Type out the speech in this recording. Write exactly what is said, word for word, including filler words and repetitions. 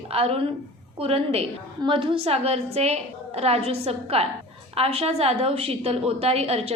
Arun कुरंदे, मधुसागरचे Raju Sapkal, Asha Jadhav, Sheetal Otari, Archana.